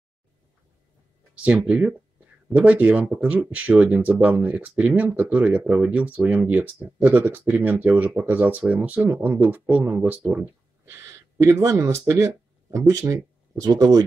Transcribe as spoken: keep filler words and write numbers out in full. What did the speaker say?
Всем привет! Давайте я вам покажу еще один забавный эксперимент, который я проводил в своем детстве. Этот эксперимент я уже показал своему сыну, он был в полном восторге. Перед вами на столе обычный звуковой